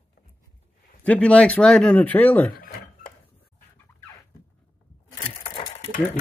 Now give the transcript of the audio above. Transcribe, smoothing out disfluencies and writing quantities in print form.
Phippy likes riding in a trailer.